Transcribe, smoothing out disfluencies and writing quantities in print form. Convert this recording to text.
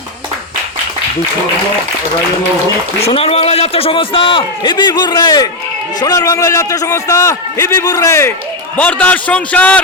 সোনার বাংলা যাত্রা সংস্থা হিপি হুররে, সোনার বাংলা যাত্রা সংস্থা হিপি হুররে, বর্দার সংসার।